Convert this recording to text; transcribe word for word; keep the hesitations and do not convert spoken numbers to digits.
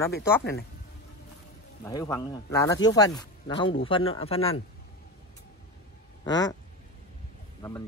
Nó bị tóp này này. Là thiếu phân nữa. Là nó thiếu phân, nó không đủ phân phân ăn. Đó. Là mình.